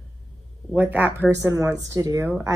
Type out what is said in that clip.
what that person wants to do.